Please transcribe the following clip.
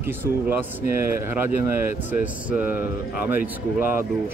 Sú vlastne hradené cez americkú vládu.